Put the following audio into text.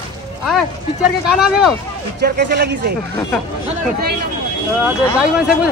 आए, पिक्चर के का नाम है वो? पिक्चर कैसे लगिस हे? दाई मन से पूछ।